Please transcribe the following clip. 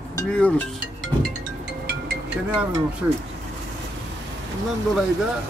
Biliyoruz. Şeni Söğüt. Bundan dolayı da.